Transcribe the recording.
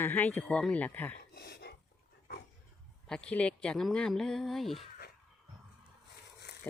ไฮ่เจ้าของนี่แหละค่ะ ผักขี้เหล็กจ้ะ งามๆ เลย ก